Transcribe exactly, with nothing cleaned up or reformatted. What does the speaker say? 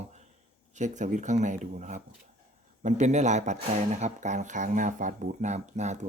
เช็คสวิตช์ข้างในดูนะครับ มันเป็นได้หลายปัจจัยนะครับ การค้างหน้า fastboot หน้าหน้าตัว